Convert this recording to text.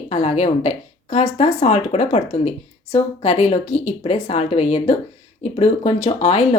అలాగే ఉంటాయి. కాస్త సాల్ట్ కూడా పడుతుంది. సో కర్రీలోకి ఇప్పుడే సాల్ట్ వేయద్దు. ఇప్పుడు కొంచెం ఆయిల్లో.